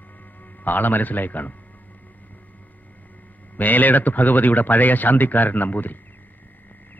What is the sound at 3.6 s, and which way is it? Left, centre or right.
Speech, left.